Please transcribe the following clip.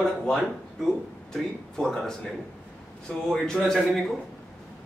మనకు 1, 2, 3, 4 కలర్స్ ఉన్నాయండి. సో ఇది చూడొచ్చండి మీకు.